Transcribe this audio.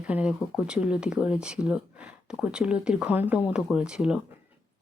এখানে দেখো কচুরলতি করেছিল, তো কচুরলতির ঘন্ট মতো করেছিল।